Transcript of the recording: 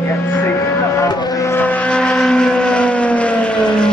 Yet seen are the